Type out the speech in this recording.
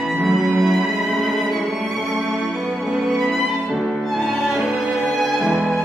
(no speech)